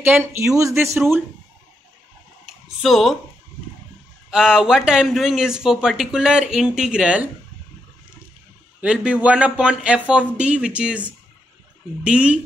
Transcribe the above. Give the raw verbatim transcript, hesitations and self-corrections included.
Can use this rule. So uh, what I am doing is, for particular integral will be one upon f of d, which is d.